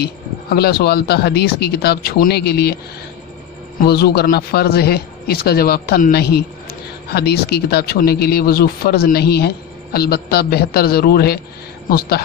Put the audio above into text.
अगला सवाल था, हदीस की किताब छूने के लिए वज़ू करना फ़र्ज़ है? इसका जवाब था नहीं, हदीस की किताब छूने के लिए वज़ू फ़र्ज़ नहीं है, अलबत्ता बेहतर ज़रूर है, मुस्तहब।